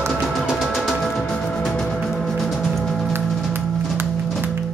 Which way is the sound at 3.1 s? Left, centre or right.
Right.